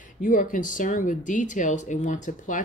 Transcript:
You are concerned with details and want to plot